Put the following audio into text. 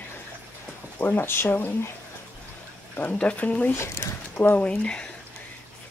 Or not showing, but I'm definitely glowing.